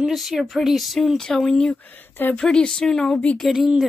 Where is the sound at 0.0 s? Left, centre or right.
Centre.